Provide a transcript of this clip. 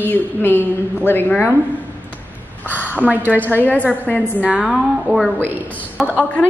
Main living room. I'm like, do I tell you guys our plans now or wait? I'll kind of